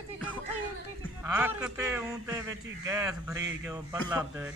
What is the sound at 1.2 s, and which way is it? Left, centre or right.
A man's voice, centre.